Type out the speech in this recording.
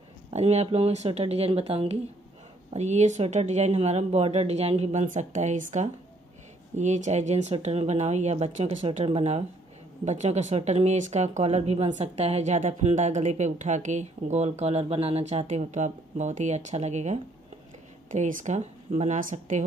आज मैं आप लोगों को स्वेटर डिज़ाइन बताऊंगी और ये स्वेटर डिज़ाइन हमारा बॉर्डर डिज़ाइन भी बन सकता है इसका। ये चाहे जेंट्स स्वेटर में बनाओ या बच्चों के स्वेटर में बनाओ। बच्चों के स्वेटर में इसका कॉलर भी बन सकता है। ज़्यादा फंदा गले पे उठा के गोल कॉलर बनाना चाहते हो तो आप बहुत ही अच्छा लगेगा, तो इसका बना सकते हो।